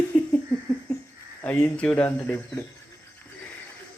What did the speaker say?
అయ్యింది చూడు అంటాడు ఎప్పుడు.